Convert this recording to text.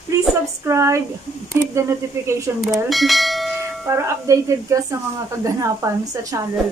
Please subscribe, hit the notification bell para updated ka sa mga kaganapan sa channel.